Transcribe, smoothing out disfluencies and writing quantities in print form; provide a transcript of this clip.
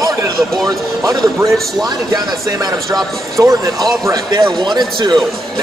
Hard into the boards, under the bridge, sliding down that Sam Adams drop. Thornton and Albrecht, they are 1 and 2.